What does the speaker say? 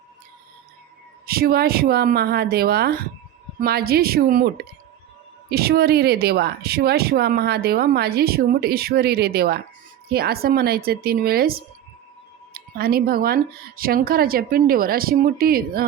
शिवा शिवा महादेवा माझी शिवमूठ ईश्वरी रे देवा, शिवा शिवा महादेवा माझी शिवमूठ ईश्वरी रे देवा, हे असं म्हणायचं 3 वेळेस. आणि भगवान शंकराच्या पिंडीवर अशी मोठी.